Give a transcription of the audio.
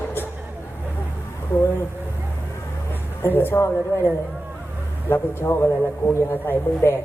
คุณรับผิดชอบแล้วด้วยเลย รับผิดชอบอะไรละกูยังอาศัยมึงแดก